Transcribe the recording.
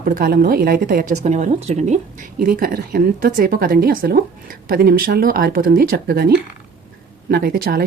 అప్పుడు కాలంలో ఇలా అయితే తయారు చేసుకునేవారు. చూడండి, ఇది ఎంతసేపు కదండి, అసలు 10 నిమిషాల్లో ఆరిపోతుంది చక్కగాని. నాకైతే చాలా.